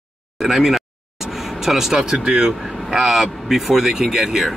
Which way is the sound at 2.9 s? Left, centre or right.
Centre.